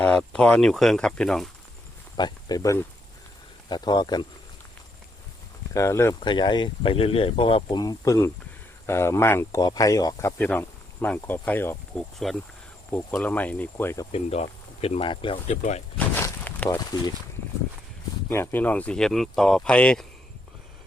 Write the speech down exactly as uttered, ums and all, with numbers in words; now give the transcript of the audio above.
ท่อนิ้วเครื่องครับพี่น้อง ไปไปเบิ้ง ท่อกัน ก็เริ่มขยายไปเรื่อยๆ เพราะว่าผมเพิ่ง เอ่อมั่างก่อไผ่ออกครับพี่น้องมั่างก่อไผ่ออกปลูกสวนปลูกผลไม้นี่กล้วยก็เป็นดอกเป็นหมากแล้วเรียบร้อย ทอดที เนี่ยพี่น้องสิเห็นต่อไผ่